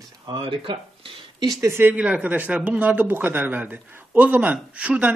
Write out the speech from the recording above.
Harika. İşte sevgili arkadaşlar, bunlar da bu kadar verdi. O zaman şuradan